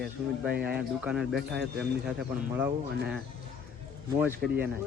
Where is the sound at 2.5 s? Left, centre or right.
Centre.